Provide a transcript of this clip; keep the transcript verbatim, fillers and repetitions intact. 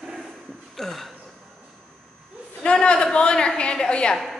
No, no, the bowl in her hand. Oh, yeah.